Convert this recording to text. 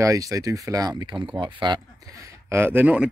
Age, they do fill out and become quite fat. They're not in a